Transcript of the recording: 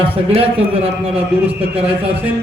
सगळ्याच जर आपल्याला दुरुस्त करायचं असेल.